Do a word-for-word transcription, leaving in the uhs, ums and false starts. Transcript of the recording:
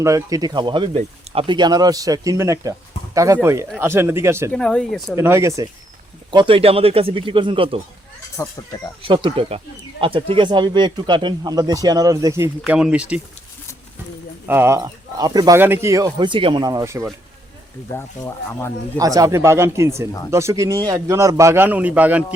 আমরা কেটে খাবো। হাবিব ভাই, আপনি কি আনারস কিনবেন একটা? কাকা কই, আসেন এদিকে আসেন। কেনা হয়ে গেছে। কেনা হয়ে গেছে। কত এটা আমাদের কাছে বিক্রি করছেন কত? সত্তর টাকা। সত্তর টাকা। আচ্ছা ঠিক আছে হাবিব ভাই, একটু কাটেন, আমরা দেশি আনারস দেখি কেমন মিষ্টি। আহ, আপনার বাগানে কি হয়েছে কেমন আনারস এবার? এটা তো আমার নিজের। আচ্ছা, আপনি বাগান কিনছেন। দর্শক, ইনি একজনের বাগান, উনি বাগান।